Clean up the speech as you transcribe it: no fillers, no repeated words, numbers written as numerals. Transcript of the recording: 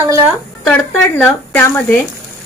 चांगलं तडतडलं त्यामध्ये.